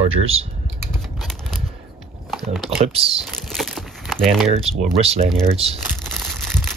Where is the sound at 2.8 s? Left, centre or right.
Right.